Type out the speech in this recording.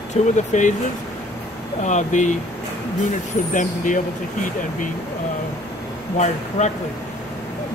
Two of the phases, the unit should then be able to heat and be wired correctly.